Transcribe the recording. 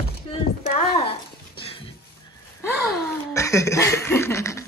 Who's that?